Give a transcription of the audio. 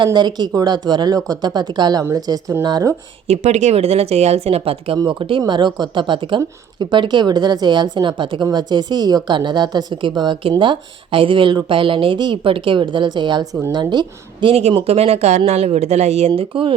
అందరికీ కూడా త్వరలో కొత్త పథకాలు అమలు చేస్తున్నారు. ఇప్పటికే విడుదల చేయాల్సిన పథకం ఒకటి, మరో కొత్త పథకం. ఇప్పటికే విడుదల చేయాల్సిన పథకం వచ్చేసి ఈ యొక్క అన్నదాత సుఖీభవ కింద 5,000 రూపాయలు అనేది ఇప్పటికే విడుదల చేయాల్సి ఉందండి. దీనికి ముఖ్యమైన కారణాలు విడుదల అయ్యేందుకు.